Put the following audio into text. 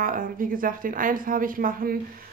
Wie gesagt, den einfarbig machen.